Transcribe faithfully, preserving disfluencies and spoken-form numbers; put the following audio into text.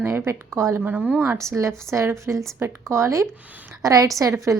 అనేవి పెట్టుకోవాలి మనము. అటు left side frills పెట్టుకోవాలి, right side frills.